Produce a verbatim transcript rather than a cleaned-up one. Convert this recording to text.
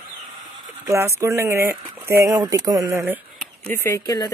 Glass കൊണ്ട് എങ്ങനെ തേങ്ങ പൊട്ടിക്കുമെന്നാണ്. ഇത് ഫേക്ക് അല്ല.